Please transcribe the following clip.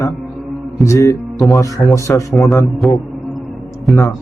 যে তোমার সমস্যার সমাধান হোক না।